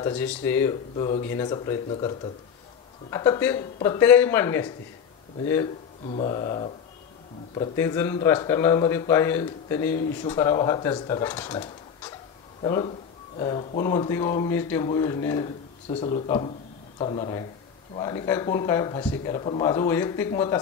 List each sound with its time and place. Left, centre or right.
0.0 s speech: centre